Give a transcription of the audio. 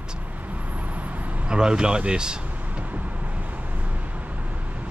A road like this.